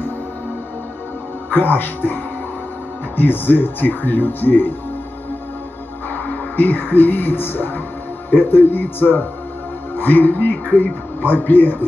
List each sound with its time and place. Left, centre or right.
1.5 s speech: left
3.2 s speech: left
6.0 s speech: left